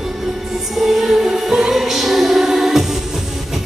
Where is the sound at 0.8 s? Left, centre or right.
Centre.